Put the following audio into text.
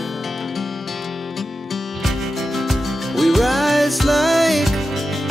We rise like.